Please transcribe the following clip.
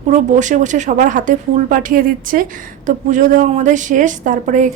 পুরো বসে বসে সবার হাতে ফুল পাঠিয়ে দিচ্ছে। তো পুজো দেওয়া আমাদের শেষ। তারপরে।